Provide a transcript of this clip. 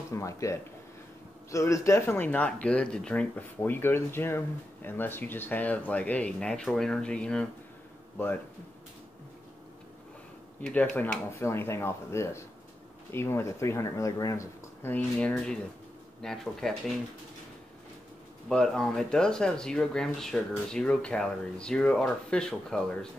Something like that. So it is definitely not good to drink before you go to the gym, unless you just have like a natural energy, you know. But you're definitely not going to feel anything off of this. Even with the 300 milligrams of clean energy, the natural caffeine. But it does have 0 grams of sugar, 0 calories, 0 artificial colors,